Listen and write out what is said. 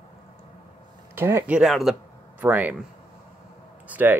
Cat, get out of the frame. Stay.